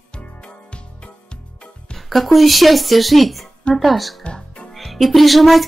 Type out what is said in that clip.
Какое счастье жить, Наташка, и прижимать.